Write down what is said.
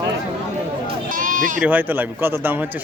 বিক্রি হয় তো লাগবে। কত দাম হচ্ছে?